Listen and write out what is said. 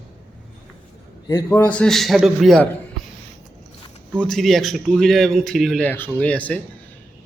এরপর আছে শ্যাডো বিয়ার 23 100, two wheeler এবং থ্রি হুইলার একসঙ্গেই আছে।